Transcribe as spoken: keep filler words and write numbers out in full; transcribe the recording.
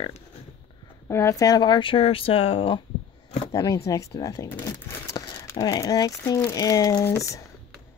I'm not a fan of Archer, so that means next to nothing to me. Alright, the next thing is